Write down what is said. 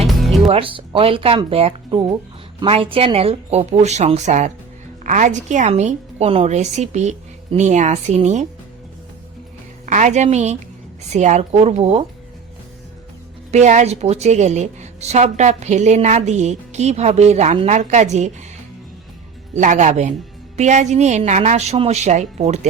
Viewers, welcome back to my channel Kapoor Sansar. আজকে আমি কোনো রেসিপি নিয়ে আসিনি। আজ আমি শেয়ার করব পেঁয়াজ পচে গেলে সবটা ফেলে না দিয়ে কিভাবে রান্নার কাজে লাগাবেন। পেঁয়াজ নিয়ে নানা সমস্যায় পড়তে।